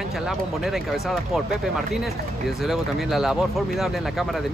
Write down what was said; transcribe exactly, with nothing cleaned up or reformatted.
La Bombonera encabezada por Pepe Martínez y desde luego también la labor formidable en la cámara de